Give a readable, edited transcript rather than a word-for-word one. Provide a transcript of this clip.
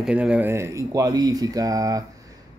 Anche in qualifica.